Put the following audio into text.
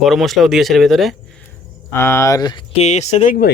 গরম মশলাও দিয়েছে এর ভেতরে। আর কে এসছে দেখবে?